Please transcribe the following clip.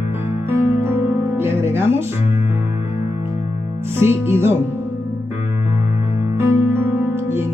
Le agregamos Si y Do. Y en